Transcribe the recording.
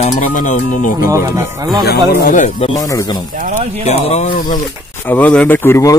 Cameraman അതൊന്നും നോക്കാൻ പാടില്ല. അതെ, വെള്ളം എടുക്കണം. ക്യാമറമാൻ. അപ്പൊ വേണ്ട കുരുമുളക്.